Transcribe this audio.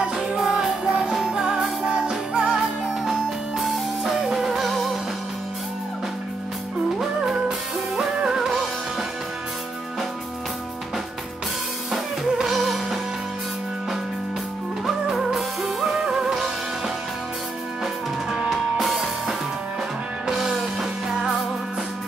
As she runs, as she runs, as she runs to you. Ooh, ooh, to you. Ooh, ooh. Looking out.